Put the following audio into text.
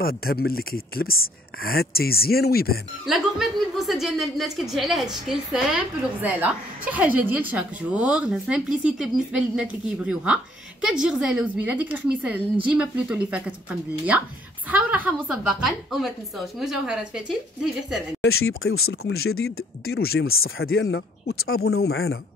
الذهب ملي كيتلبس عاد تيزيان ويبان. La gourmette ملبوسه ديالنا البنات كتجي على هذا الشكل simple وغزاله، شي حاجة ديال chaque jour، la simplicité بالنسبة للبنات اللي كيبغيوها، كتجي غزاله وزوينه. ديك الخميسه النجيمه plutôt اللي فيها كتبقى مدليه. بصحة وراحة مسبقا، وما تنساوش مجوهرات فاتن دايما حتى. باش يبقى يوصلكم الجديد ديروا j'aime للصفحه ديالنا وتابوناو معنا.